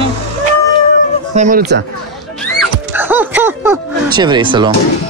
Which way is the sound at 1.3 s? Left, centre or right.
Right.